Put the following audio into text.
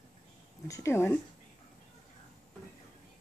What you doing?